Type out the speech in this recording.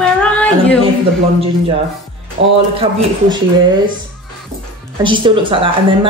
Where are you? And I'm here for the blonde ginger. Oh, look how beautiful she is. And she still looks like that. And then